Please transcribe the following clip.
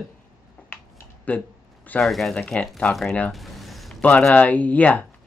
Sorry guys, I can't talk right now. But yeah.